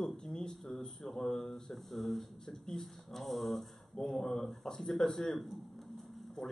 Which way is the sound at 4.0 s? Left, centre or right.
Centre.